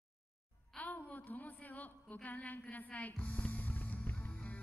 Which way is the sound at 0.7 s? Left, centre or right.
Left.